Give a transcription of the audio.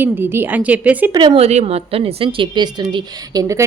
ఇది అని చెప్పేసి ప్రమోదిని మొత్తం నిజం చెప్పేస్తుంది. ఎందుకంటే.